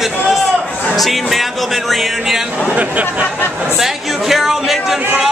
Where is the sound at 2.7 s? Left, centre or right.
Right.